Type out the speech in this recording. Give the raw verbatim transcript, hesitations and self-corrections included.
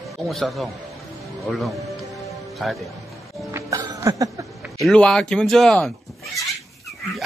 똥을 싸서 얼른 가야 돼요. 일로 와, 김은준.